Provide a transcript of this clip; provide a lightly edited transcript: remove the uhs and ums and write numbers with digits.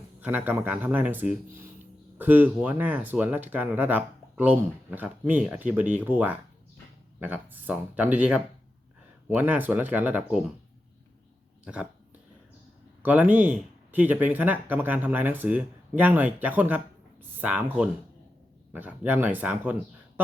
คณะกรรมการทำลายหนังสือ คือหัวหน้าส่วนราชการระดับกรมนะครับ มีอธิบดีกับผู้ว่า นะครับสองจำดีๆครับ หัวหน้าส่วนราชการระดับกรม นะครับ กรณีที่จะเป็นคณะกรรมการทำลายหนังสืออย่างหน่อยจากคนครับ3คน นะครับอย่างหน่อย3คน